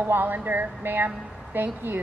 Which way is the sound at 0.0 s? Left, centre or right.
Right.